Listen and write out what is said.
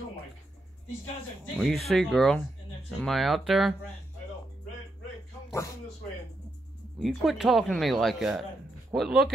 What do you see, girl? Somebody out there? I know. Ray, come this way. You quit talking to me like that. Quit looking.